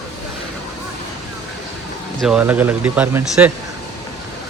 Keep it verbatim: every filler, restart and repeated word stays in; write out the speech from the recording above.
જો અલગ અલગ ડિપાર્ટમેન્ટ છે.